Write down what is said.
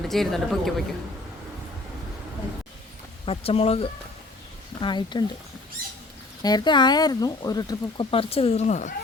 ചേരുന്നുണ്ട്, പൊയ്ക്കോ പൊയ്ക്കോ. പച്ചമുളക് ആയിട്ടുണ്ട്. നേരത്തെ ആയായിരുന്നു, ഒരു ട്രിപ്പൊക്കെ പറിച്ച് തീർന്നതാണ്.